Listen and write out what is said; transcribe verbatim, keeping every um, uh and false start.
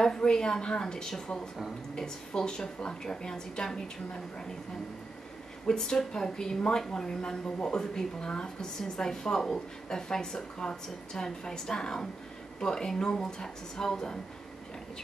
Every um, hand it's shuffled. Oh. It's full shuffle after every hand, so you don't need to remember anything. With stud poker, you might want to remember what other people have, because as soon as they fold, their face-up cards are turned face down. But in normal Texas Hold'em, you don't need to